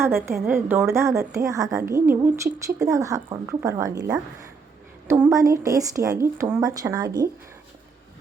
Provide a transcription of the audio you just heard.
ಆಗುತ್ತೆ, ಅಂದರೆ ದೊಡ್ಡದಾಗತ್ತೆ. ಹಾಗಾಗಿ ನೀವು ಚಿಕ್ಕ ಚಿಕ್ಕದಾಗಿ ಹಾಕ್ಕೊಂಡ್ರೂ ಪರವಾಗಿಲ್ಲ. ತುಂಬಾ ಟೇಸ್ಟಿಯಾಗಿ ತುಂಬ ಚೆನ್ನಾಗಿ.